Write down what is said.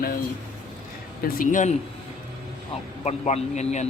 หนึ่ง เป็นสีเงิน ออกบอลบอลเงินเงิน